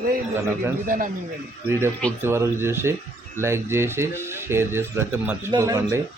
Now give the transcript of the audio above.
ఓకేనా friends? Video పూర్తి వరకు చూసి లైక్ చేసి షేర్ చేసి అయితే మర్చిపోకండి.